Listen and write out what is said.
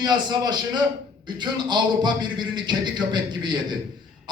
Dünya Savaşı'nı bütün Avrupa birbirini kedi köpek gibi yedi.